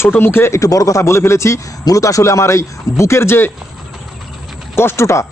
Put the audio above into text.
ছোট মুখে একটু বড় কথা বলে ফেলেছি। মূলত আসলে আমার এই বুকের যে কষ্টটা।